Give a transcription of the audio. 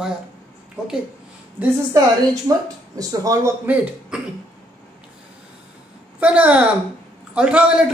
Wire. Okay, this is the arrangement Mr. Hallwachs made. When ultraviolet